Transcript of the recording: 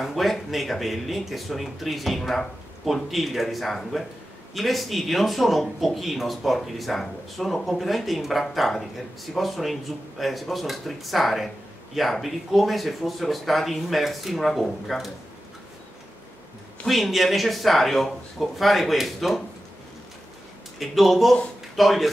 Sangue nei capelli, che sono intrisi in una poltiglia di sangue. I vestiti non sono un pochino sporchi di sangue, sono completamente imbrattati e si possono strizzare gli abiti come se fossero stati immersi in una conca. Quindi è necessario fare questo e dopo togliersi.